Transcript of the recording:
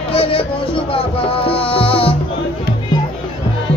Bonjou papa.